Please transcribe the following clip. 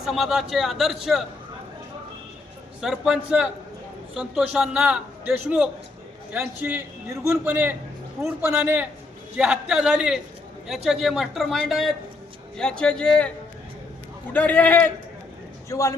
समाजाचे आदर्श सरपंच संतोषांना देशमुख यांची निर्घृणपणे, क्रूरपणाने जी हत्या झाली, याचे जे मास्टर माइंड आहेत, याचे जे पुढारी आहेत, जे.